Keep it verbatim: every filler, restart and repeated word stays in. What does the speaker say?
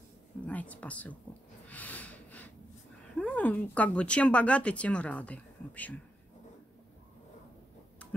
Знаете, посылку. Ну, как бы, чем богаты, тем и рады, в общем.